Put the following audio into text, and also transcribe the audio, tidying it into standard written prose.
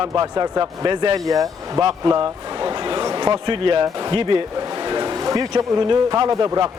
Başlarsak bezelye, bakla, fasulye gibi birçok ürünü tarlada bıraktık.